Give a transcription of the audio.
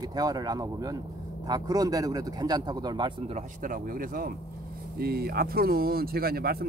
대화를 나눠보면 다 그런 대로 그래도 괜찮다고들 말씀들을 하시더라고요. 그래서 이 앞으로는 제가 이제 말씀.